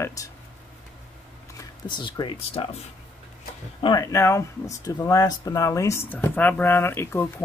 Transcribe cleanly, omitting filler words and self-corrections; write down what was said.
This is great stuff. Alright, now let's do the last but not least, the Fabriano Eco